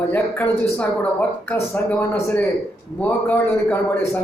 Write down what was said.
ఎక్కడ చూసినా కూడా ఒక్క సంఘం అన్నా సరే మోకాళ్ళు కనబడే సంఘం.